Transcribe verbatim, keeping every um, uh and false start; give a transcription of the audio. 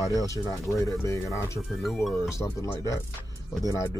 Else, you're not great at being an entrepreneur or something like that. But then I do.